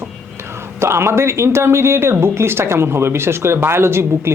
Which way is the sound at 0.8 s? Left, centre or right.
Right.